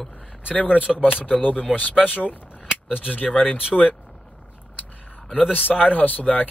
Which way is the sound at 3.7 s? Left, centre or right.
Centre.